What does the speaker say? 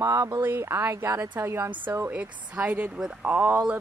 Amabile, I gotta tell you, I'm so excited with all of